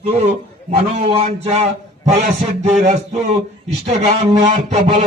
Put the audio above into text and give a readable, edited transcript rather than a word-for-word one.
మనోవాంఛ ఫలసిద్ధిరస్తు, ఇష్టకామ్యార్థ ఫల.